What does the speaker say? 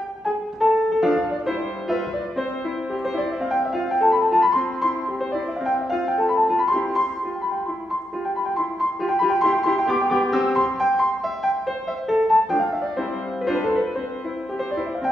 (no speech)